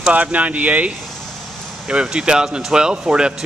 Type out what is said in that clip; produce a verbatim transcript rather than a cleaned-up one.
five ninety-eight. Here we have a two thousand twelve Ford F two.